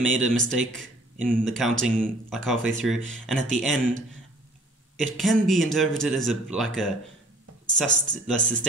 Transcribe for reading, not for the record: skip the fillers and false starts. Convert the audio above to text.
Made a mistake in the counting like halfway through, and at the end, it can be interpreted as a sustained.